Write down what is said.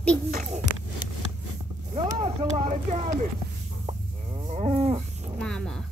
Ding. Now that's a lot of damage. Mama.